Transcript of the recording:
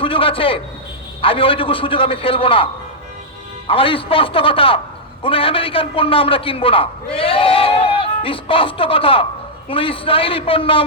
সুযোগ আছে, আমি ওইটুকু সুযোগ আমি ফেলবো না। আমার স্পষ্ট কথা, কোনো আমেরিকান পণ্য আমরা কিনবো না। স্পষ্ট কথা, কোনো ইসরায়েলি পণ্য।